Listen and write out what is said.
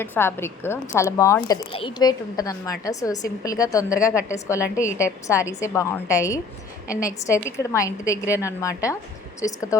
Fabric చాలా బాగుంటుంది, light weight ఉంటుంది అనమాట. సో సింపుల్గా తొందరగా కట్టేసుకోవాలంటే ఈ టైప్ శారీసే బాగుంటాయి. అండ్ నెక్స్ట్ అయితే ఇక్కడ మా ఇంటి దగ్గరేనమాట. సో ఇసుకతో.